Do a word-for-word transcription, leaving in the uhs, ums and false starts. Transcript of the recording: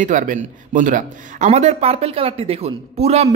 নিতে পারবেন। বন্ধুরা, আমাদের পার্পেল কালারটি দেখুন, পুরা।